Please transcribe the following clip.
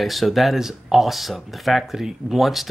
So that is awesome. The fact that he wants to